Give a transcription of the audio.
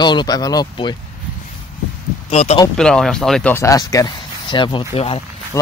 Koulupäivä loppui. Tuota oppilaanohjausta oli tuossa äsken. Siellä puhuttiin vähän.